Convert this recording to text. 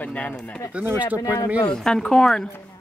Banana. But then they were still pointing at me anyway. And corn.